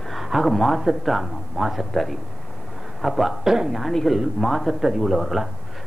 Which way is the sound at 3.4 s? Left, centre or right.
Centre.